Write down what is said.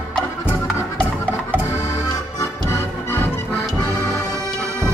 (no speech)